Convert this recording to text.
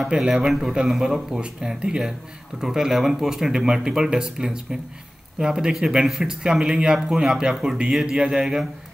पे 11 total number of post हैं, ठीक है। तो टोटल 11 पोस्ट हैं मल्टीपल डिसिप्लिन्स में। तो यहाँ पे देखिए बेनिफिट्स क्या मिलेंगे आपको। यहाँ पे आपको डीए दिया जाएगा।